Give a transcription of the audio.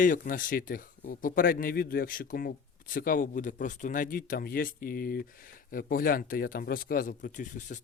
Нашитих. Попереднє відео, якщо кому цікаво буде, просто найдіть, там є і погляньте, я там розказував про цю всю систему.